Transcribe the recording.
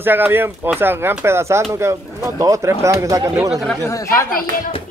Se haga bien, o sea, gran pedazal, no que unos 2, 3 pedazos que sacan de uno. Este hielo.